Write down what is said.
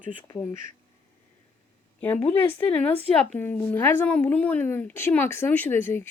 600 kupa olmuş. Yani bu desteğiyle nasıl yaptın bunu? Her zaman bunu mu oynadın? Ki maxlamıştı desek.